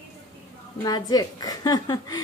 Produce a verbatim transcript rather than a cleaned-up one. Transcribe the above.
Magic.